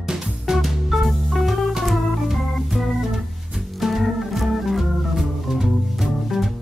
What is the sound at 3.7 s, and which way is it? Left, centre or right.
Organ, centre.